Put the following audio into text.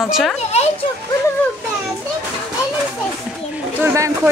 Alacaksın? En çok bunu mu beğendim? Benim seçtiğim. Dur ben koy.